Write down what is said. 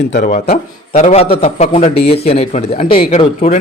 తర్వాత తప్పకుండా డిఎస్సి అనేటువంటిది. అంటే ఇక్కడ చూడండి.